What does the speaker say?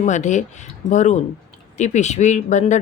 मध्ये भरून ती पिशवी बंद.